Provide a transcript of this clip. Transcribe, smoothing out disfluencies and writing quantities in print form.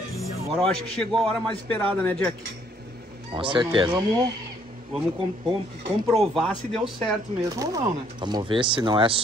Agora eu acho que chegou a hora mais esperada, né, Jack? Com certeza. Vamos comprovar se deu certo mesmo ou não, né? Vamos ver se não é.